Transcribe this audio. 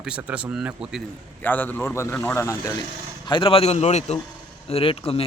Office ಹತ್ರ ಸುಮ್ಮನೆ ಕೂತಿದ್ದೀನಿ, ಯಾವುದಾದ್ರೂ ಲೋಡ್ ಬಂದರೆ ನೋಡೋಣ ಅಂತೇಳಿ. ಹೈದ್ರಾಬಾದಿಗೆ ಒಂದು ಲೋಡ್ ಇತ್ತು, ರೇಟ್ ಕಮ್ಮಿ.